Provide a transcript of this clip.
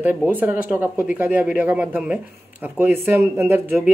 है। बहुत सारा का स्टॉक आपको दिखा दिया वीडियो का माध्यम में। आपको इससे अंदर जो भी।